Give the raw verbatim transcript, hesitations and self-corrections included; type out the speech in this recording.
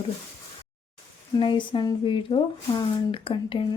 Nice and video and content.